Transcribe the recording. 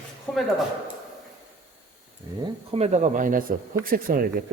컴에다가 마이너스 흑색선을 이렇게.